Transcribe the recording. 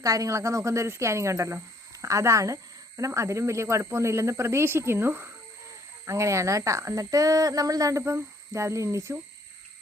കാര്യങ്ങളൊക്കെ നോക്കുന്ന ഒരു സ്കാനിങ് ഉണ്ടല്ലോ, അതാണ്. കാരണം അതിലും വലിയ കുഴപ്പമൊന്നുമില്ലെന്ന് പ്രതീക്ഷിക്കുന്നു. അങ്ങനെയാണ് കേട്ടോ. എന്നിട്ട് നമ്മൾ ദാണ്ടിപ്പം രാവിലെ എണീച്ചു.